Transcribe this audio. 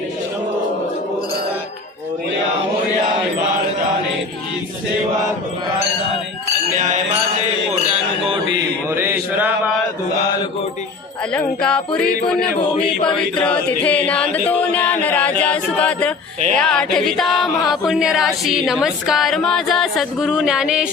मोरया मोरया बाळताने, तुझी सेवा करू कायदाने. अन्याय माझे कोट्यान कोटी, मोरेश्वरा बाळ तुगाल कोटी. अलंकापुरी पुण्यभूमी पवित्र, तिथे नांदतो ज्ञान राजा सुपात्र. या आठविता महापुण्य राशी, नमस्कार माझा सद्गुरु ज्ञानेश.